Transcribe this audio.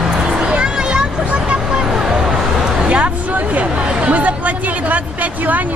Мама, я вот такой буду. Я в шоке. Мы заплатили 25 юаней.